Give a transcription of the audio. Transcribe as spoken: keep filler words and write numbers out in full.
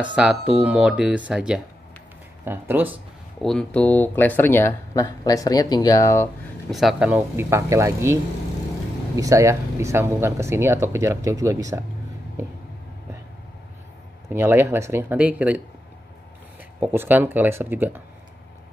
Satu mode saja. Nah, terus untuk lasernya, nah lasernya tinggal misalkan mau dipakai lagi bisa ya, disambungkan ke sini atau ke jarak jauh juga bisa. Nih, nah, nyala ya lasernya. Nanti kita fokuskan ke laser juga.